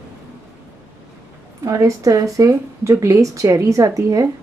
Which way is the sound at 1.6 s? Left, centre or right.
Right.